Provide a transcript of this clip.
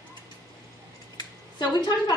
So we talked about